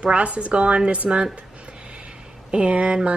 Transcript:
Bryce is gone this month, and my